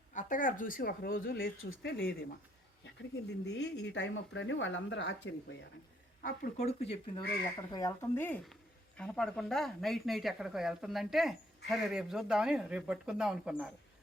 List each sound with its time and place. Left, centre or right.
0.1 s speech: left
3.4 s speech: left
6.2 s speech: left
7.7 s speech: centre